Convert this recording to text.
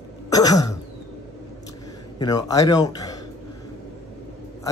You know, I don't